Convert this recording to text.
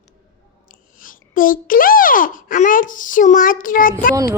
দেখলে আমার সুমাত্রাটা। ভীষণ।